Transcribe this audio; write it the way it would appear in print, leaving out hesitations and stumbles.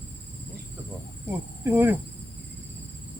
Putuih. Putuih tu.